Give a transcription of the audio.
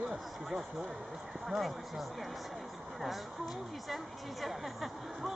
Yes, that's not here. No, no. Yes. He's full, he's empty.